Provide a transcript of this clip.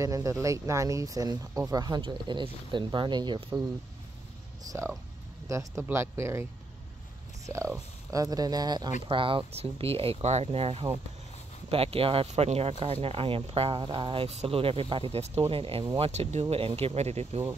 Been in the late 90s and over 100, and it's been burning your food. So that's the blackberry. So other than that, I'm proud to be a gardener at home, backyard, front yard gardener. I am proud. I salute everybody that's doing it and want to do it and get ready to do it.